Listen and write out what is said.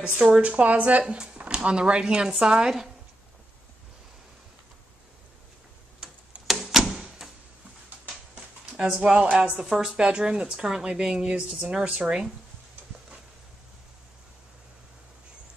A storage closet on the right-hand side. As well as the first bedroom that's currently being used as a nursery.